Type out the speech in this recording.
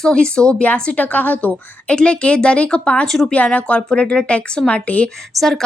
હિસ્સો 82% હતો, એટલે કે દરેક 5 રૂપિયાના કોર્પોરેટ ટેક્સ માટે સરકાર.